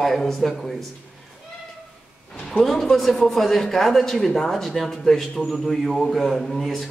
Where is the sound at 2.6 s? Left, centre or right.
Centre.